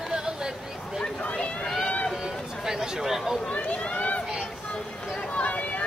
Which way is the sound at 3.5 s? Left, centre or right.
Left.